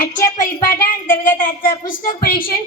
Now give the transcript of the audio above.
आजच्या परिपाठांतर्गत आजचा पुस्तक परीक्षण.